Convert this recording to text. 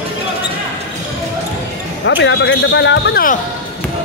Ah, pinapaganda pa laban ah.